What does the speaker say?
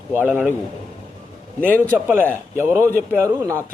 వాళ్ళని అడుగు. నేను చెప్పలే, ఎవరో చెప్పారు. నా.